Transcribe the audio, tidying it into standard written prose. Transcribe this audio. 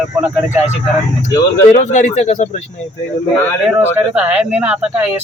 कोणाकडे जायची गरज नाही. बेरोजगारीचा कसा प्रश्न आहे इथे? बेरोजगारी तर आहे नाही ना आता काय.